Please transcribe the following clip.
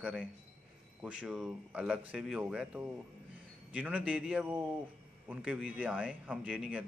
करें, कुछ अलग से भी हो गया। तो जिन्होंने दे दिया वो उनके वीज़े आए, हम ये नहीं कहते।